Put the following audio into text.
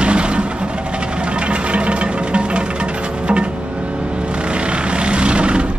(no speech)